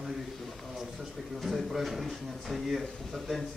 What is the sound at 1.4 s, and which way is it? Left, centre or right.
Speech, centre.